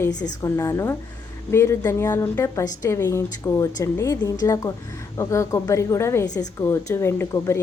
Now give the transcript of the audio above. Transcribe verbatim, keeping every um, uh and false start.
వేసేసుకున్నాను. మీరు ధనియాలు ఉంటే ఫస్టే వేయించుకోవచ్చండి. దీంట్లో ఒక కొబ్బరి కూడా వేసేసుకోవచ్చు, వెండు కొబ్బరి.